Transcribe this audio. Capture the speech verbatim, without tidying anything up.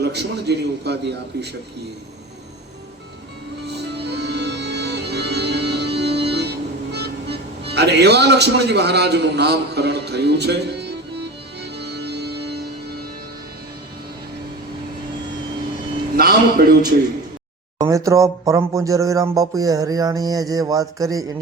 લક્ષ્મણજીની ઉપાધિ આપી શકીએ. અને એવા લક્ષ્મણજી મહારાજનું નામકરણ થયું છે. નામ પડ્યું છે. મિત્રો, પરમ પૂજ્ય રવિરામ બાપુએ હરિયાણીએ જે વાત કરી.